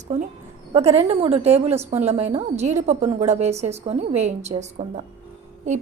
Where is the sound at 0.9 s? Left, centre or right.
Right.